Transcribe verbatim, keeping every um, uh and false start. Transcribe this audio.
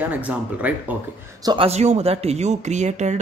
An example, right? Okay, so assume that you created.